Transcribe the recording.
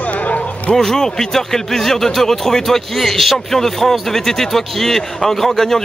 Bonjour Peter, quel plaisir de te retrouver, toi qui es champion de France de VTT, toi qui es un grand gagnant du